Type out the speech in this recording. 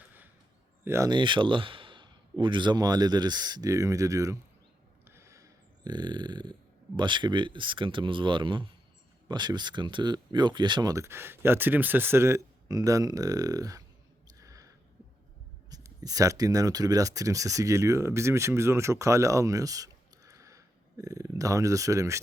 Yani inşallah ucuza mal ederiz diye ümit ediyorum. Başka bir sıkıntımız var mı? Başka bir sıkıntı yok, yaşamadık. Ya trim seslerinden, sertliğinden ötürü biraz trim sesi geliyor. Bizim için biz onu çok kale almıyoruz. Daha önce de söylemiştim.